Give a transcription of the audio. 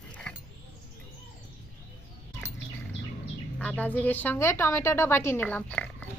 আদা জিরের সঙ্গে টমেটোটা বাটিয়ে নিলাম।